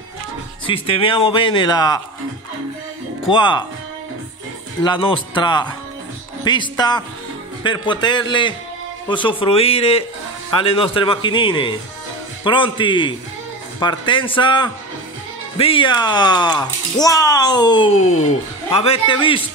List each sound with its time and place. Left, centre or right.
0.7 s speech: centre
3.3 s speech: centre
4.8 s speech: centre